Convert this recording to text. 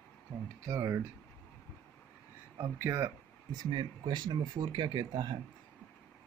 Point third. अब क्या इसमें क्वेश्चन नंबर 4 क्या कहता है?